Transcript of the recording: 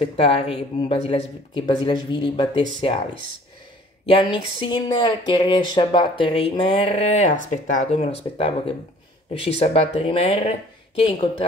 Aspettare che Basilashvili battesse Alice. Jannik Sinner che riesce a battere Ymer, aspettato, me lo aspettavo che riuscisse a battere Ymer, che incontrava